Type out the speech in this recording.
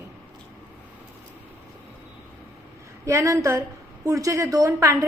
यानंतर पुढचे जे दोन पांढरे